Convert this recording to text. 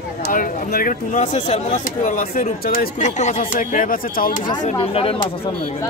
আর আপনার এখানে টুনা আছে, স্যালমন আছে, কোরাল আছে, রূপচাঁদা, স্কুইড অক্টোপাস আছে, ক্র্যাব আছে, চাউল পিস আছে, বিভিন্ন ধরনের মাছ আছে আপনার এখানে।